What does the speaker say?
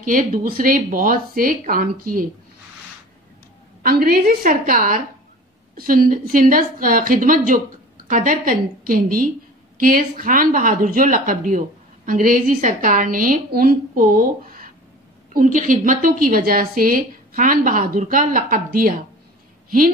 के दूसरे बहुत से काम किए। अंग्रेजी सरकार सिंदस खिदमत जो कदर कंदी केस खान बहादुर जो लक़ब दियो। अंग्रेजी सरकार ने उनको उनकी खिदमतों की वजह से खान बहादुर का लक़ब दिया। हिंद।